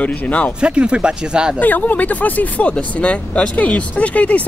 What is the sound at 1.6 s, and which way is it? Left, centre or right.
Speech, left.